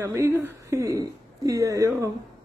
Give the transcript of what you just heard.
Amiga y ellos.